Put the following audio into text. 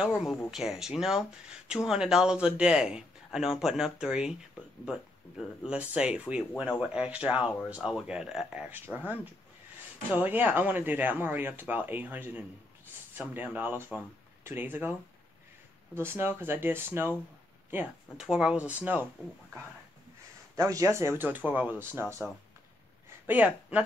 Removal cash, you know? $200 a day. I know I'm putting up 3, but let's say if we went over extra hours, I would get an extra 100. So yeah, I want to do that. I'm already up to about 800 and some damn dollars from 2 days ago with the snow, because I did snow. Yeah, 12 hours of snow. Oh my god. That was yesterday. I was doing 12 hours of snow, so. But yeah, not.